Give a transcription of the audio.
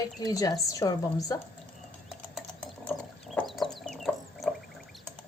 Ekleyeceğiz çorbamıza.